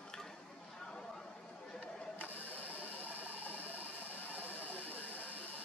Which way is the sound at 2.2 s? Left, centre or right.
Left.